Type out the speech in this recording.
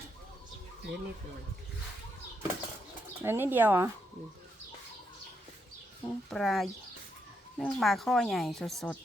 เหลือนิดหน่อย เหลือนิดเดียวเหรอ นึ่งปลา นึ่งปลาข้อใหญ่สดๆ